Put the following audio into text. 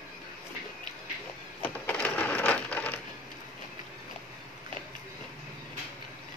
(no speech)